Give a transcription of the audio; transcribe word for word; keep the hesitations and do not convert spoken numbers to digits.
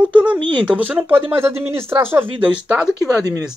Autonomia. Então você não pode mais administrar a sua vida, é o Estado que vai administrar.